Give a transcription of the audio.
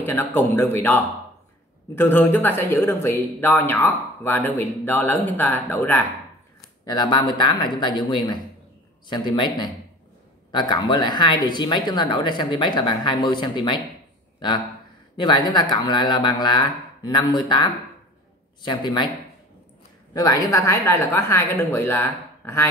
Cho nó cùng đơn vị đo. Thường thường chúng ta sẽ giữ đơn vị đo nhỏ và đơn vị đo lớn chúng ta đổi ra. Đây là 38 này chúng ta giữ nguyên này, cm này. Ta cộng với lại 2 decimet chúng ta đổi ra cm là bằng 20 cm. Đó. Như vậy chúng ta cộng lại là bằng là 58 cm. Như vậy chúng ta thấy đây là có hai cái đơn vị là hai.